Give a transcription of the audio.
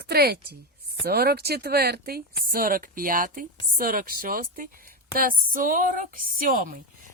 Третій, 44-й, 45-й, 46-й та 47-й.